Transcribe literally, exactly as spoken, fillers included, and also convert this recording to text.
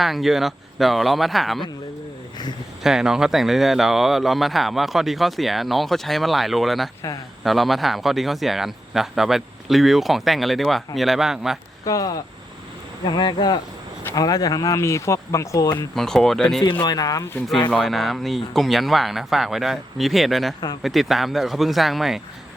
างเยอะเนาะเดี๋ยวเรามาถาม แต่งเรื่อย ใช่น้องเขาแต่งเรื่อยๆแล้วเรามาถามว่าข้อดีข้อเสียน้องเขาใช้มาหลายโลแล้วนะ ๆใช่ เดี๋ยวเรามาถามข้อดีข้อเสียกันเดี๋ยวเราไปรีวิวของแต่งกันเลยดีกว่า มีอะไรบ้างมา ก็อย่างแรกก็เอาละจากข้างหน้ามีพวกบังโคลน บังโคลน เป็น อันนี้ ฟิล์มลอยน้ำ เป็นฟิล์มลอยน้ำนี่กลุ่มยันว่างนะฝากไว้ด้วย มีเพจด้วยนะ ครับ ไปติดตามด้วยเขาเพิ่งสร้างใหม่